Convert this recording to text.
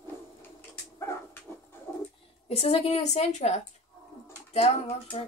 It says I can do a sand trap. That one works right.